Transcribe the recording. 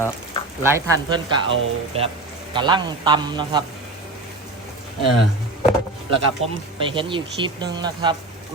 หลายท่านเพิ่นก็เอาแบบกะลังตำนะครับ แล้วก็ผมไปเห็นอยู่คลิปหนึงนะครับ